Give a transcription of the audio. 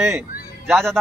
जा, जा।